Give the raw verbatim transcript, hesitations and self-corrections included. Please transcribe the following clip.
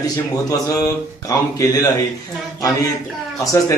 अतिशय महत्वाचं काम केलेलं आहे आणि असंच.